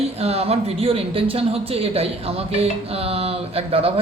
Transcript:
আমার ভিডিওর ইন্টেনশন হচ্ছে এটাই, আমাকে এক দাদাভাই।